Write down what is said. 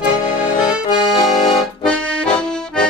(no speech)